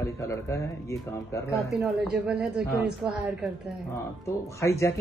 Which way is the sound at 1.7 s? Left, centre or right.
Centre.